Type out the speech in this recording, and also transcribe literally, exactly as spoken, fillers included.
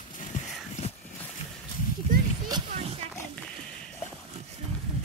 She couldn't see for a second.